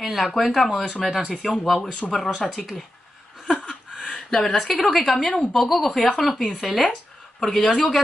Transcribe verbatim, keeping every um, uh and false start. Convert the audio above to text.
En la cuenca, modo de sombra de transición. Guau, es súper rosa chicle. La verdad es que creo que cambian un poco cogidas con los pinceles, porque ya os digo que